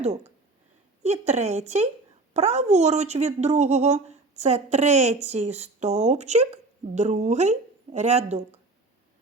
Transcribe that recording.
І третій праворуч від другого. Це третій стовпчик, другий рядок.